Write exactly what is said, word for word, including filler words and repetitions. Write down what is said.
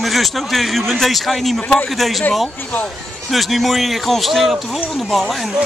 De rust ook tegen Ruben, deze ga je niet meer pakken, deze bal. Dus nu moet je je concentreren op de volgende bal. En